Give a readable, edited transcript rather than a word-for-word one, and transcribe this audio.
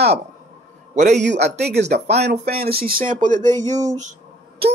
Album. Where they use, I think it's the Final Fantasy sample that they use.